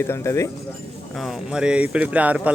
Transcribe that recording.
అయితే ఉంటుంది. మరి ఇప్పుడిప్పుడే 6 పళ్ళు.